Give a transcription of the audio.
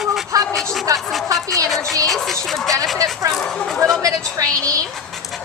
Little puppy. She's got some puppy energy, so she would benefit from a little bit of training.